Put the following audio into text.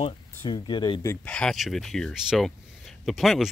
Want to get a big patch of it here. So the plant was